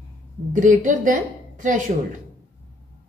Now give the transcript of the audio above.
Greater than threshold.